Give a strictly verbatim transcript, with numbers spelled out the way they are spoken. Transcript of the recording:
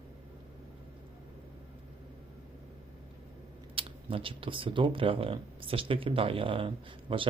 Начебто все добре, але все ж таки, да, я вважаю.